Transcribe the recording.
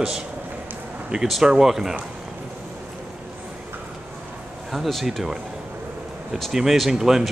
You can start walking now. How does he do it? It's the amazing Glenn.